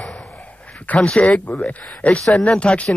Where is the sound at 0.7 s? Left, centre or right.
Left.